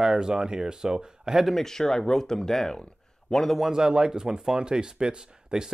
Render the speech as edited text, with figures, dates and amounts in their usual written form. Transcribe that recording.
Bars on here, so I had to make sure I wrote them down. One of the ones I liked is when Phonte spits, they